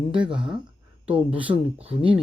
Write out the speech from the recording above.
군대가 또 무슨 군인이.